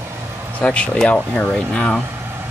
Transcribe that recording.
It's actually out here right now.